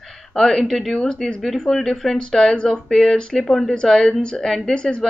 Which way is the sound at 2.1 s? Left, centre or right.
Centre.